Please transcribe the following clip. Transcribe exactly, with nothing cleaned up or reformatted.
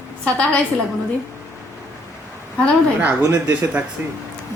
ছাতা হারাইছিলা কোনোদিন? হারাও নাই? আমরা আগুনের দেশে থাকছি।